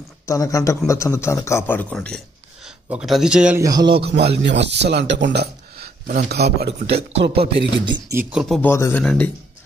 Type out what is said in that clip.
తనకంటకుండా తను తాను కాపాడుకుంటే ఒకటి అది చేయాలి. యహలోక మాలిన్యం అస్సలు అంటకుండా మనం కాపాడుకుంటే కృప పెరిగిద్ది. ఈ కృప బోధ వినండి.